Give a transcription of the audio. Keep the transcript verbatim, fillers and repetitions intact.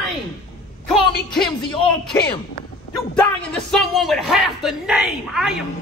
Call me Kimsey or Kim. You dying to someone with half the name. I am.